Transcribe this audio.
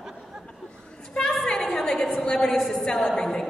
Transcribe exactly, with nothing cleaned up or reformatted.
It's fascinating how they get celebrities to sell everything.